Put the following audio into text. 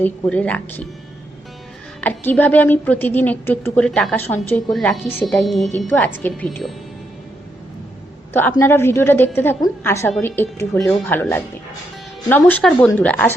করে রাখি। আর কিভাবে আমি প্রতিদিন একটু একটু করে টাকা সঞ্চয় করে রাখি সেটাই নিয়ে কিন্তু আজকের ভিডিও। তো আপনারা ভিডিওটা দেখতে থাকুন, আশা করি একটু হলেও ভালো লাগবে। নমস্কার বন্ধুরা, আশা